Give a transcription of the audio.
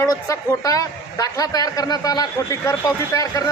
खोटा दाखला तयार करण्यात आला, खोटी करपावती तयार करण्यात.